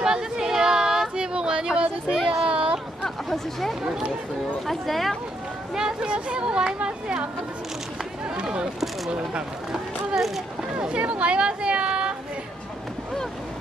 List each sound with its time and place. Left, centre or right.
0.0 s a sound: right
3.0 s hubbub: centre
4.6 s speech: centre
5.8 s speech: right
8.4 s speech: right
9.7 s speech: centre
10.8 s speech: right